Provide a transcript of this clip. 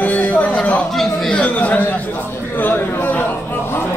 だから人生。